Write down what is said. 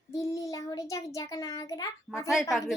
দিল্লি লাহোরে যাক, যাক না আগ্রা, মাথায় পাগড়ি।